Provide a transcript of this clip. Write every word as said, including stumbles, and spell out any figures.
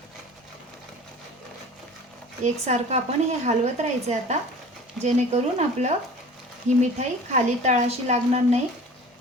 एकसारखं आपण हे हलवत राहायचं आता, जेणेकरून आपलं ही मिठाई खाली तळाशी लागणार नाही.